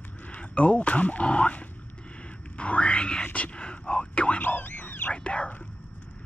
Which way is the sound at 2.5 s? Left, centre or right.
Left.